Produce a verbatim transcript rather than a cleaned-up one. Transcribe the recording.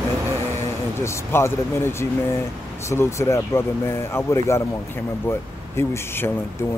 And, and, and just positive energy, man. Salute to that brother, man. I would have got him on camera, but he was chilling, doing.